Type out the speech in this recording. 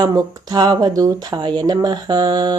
ಮುಕ್ತಾವಧೂತಾಯ ನಮಃ.